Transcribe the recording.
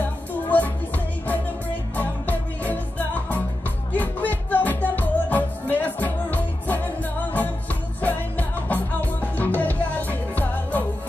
Do what we say, better break them barriers down. Get rid of them borders, masquerades and all them shields right now. I want to tell ya it's all over.